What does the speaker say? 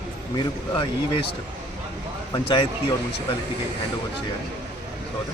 మీరు కూడా ఈ వేస్ట్ పంచాయతీకి ఆర్ మున్సిపాలిటీకి హ్యాండ్ ఓవర్ చేయండి. సో.